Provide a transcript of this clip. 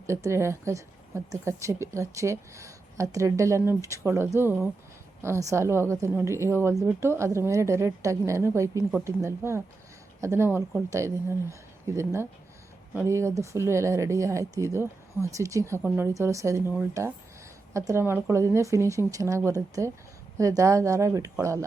ಮತ್ತು ಕಚ್ಚೆ ಆ ಥ್ರೆಡ್ಡೆಲ್ಲನೂ ಬಿಚ್ಕೊಳ್ಳೋದು ಸಾಲ್ವ್ ಆಗುತ್ತೆ ನೋಡಿ. ಇವಾಗ ಹೊಲ್ದ್ಬಿಟ್ಟು ಅದ್ರ ಮೇಲೆ ಡೈರೆಕ್ಟಾಗಿ ನಾನು ಪೈಪಿಂಗ್ ಕೊಟ್ಟಿದ್ನಲ್ವ, ಅದನ್ನು ಹೊಲ್ಕೊಳ್ತಾ ಇದ್ದೀನಿ ನಾನು ಇದನ್ನು. ನೋಡಿ, ಈಗ ಅದು ಫುಲ್ಲು ಎಲ್ಲ ರೆಡಿ ಆಯಿತು. ಇದು ಸ್ಟಿಚಿಂಗ್ ಹಾಕೊಂಡು ನೋಡಿ ತೋರಿಸ್ತಾ ಇದ್ದೀನಿ ಉಲ್ಟಾ. ಆ ಥರ ಮಾಡ್ಕೊಳ್ಳೋದ್ರಿಂದ ಫಿನಿಶಿಂಗ್ ಚೆನ್ನಾಗಿ ಬರುತ್ತೆ ಮತ್ತು ದಾರ ದಾರ ಬಿಟ್ಕೊಳ್ಳಲ್ಲ.